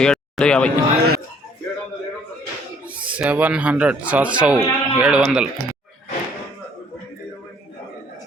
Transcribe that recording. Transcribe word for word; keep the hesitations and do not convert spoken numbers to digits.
ఏడు యాభై, seven hundred, సాత్ సౌ, ఏడు వందలు.